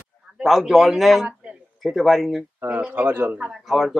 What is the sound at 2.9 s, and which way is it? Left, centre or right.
Speech, right.